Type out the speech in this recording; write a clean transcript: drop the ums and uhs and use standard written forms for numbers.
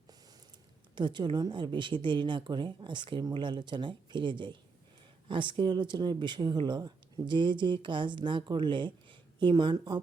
তো চলুন আর বেশি দেরি না করে আজকের মূল আলোচনায় ফিরে যাই। আজকের আলোচনার বিষয় হলো, যে যে কাজ না করলে ঈমান।